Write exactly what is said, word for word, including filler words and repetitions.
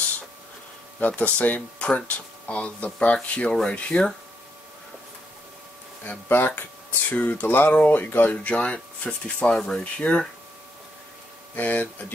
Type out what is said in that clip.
Got the same print on the back heel right here. And back to the lateral, you got your giant fifty-five right here. And Adidas.